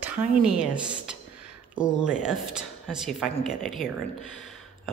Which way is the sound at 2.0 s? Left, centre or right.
Centre.